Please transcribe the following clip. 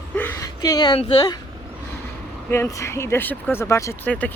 Pieniędzy. Więc idę szybko zobaczyć tutaj taki.